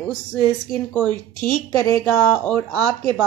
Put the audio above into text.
उस स्किन को ठीक करेगा और आपके।